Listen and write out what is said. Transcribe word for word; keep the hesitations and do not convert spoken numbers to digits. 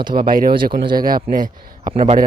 অথবা বাইরেও যে কোনো জায়গায় আপনি আপনার বাড়ির।